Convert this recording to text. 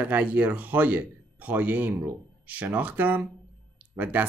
متغیرهای پایه‌ایم رو شناختم و.